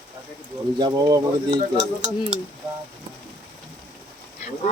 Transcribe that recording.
আমি যা পাবো আমাকে দিয়ে দিতে হবে। হুম।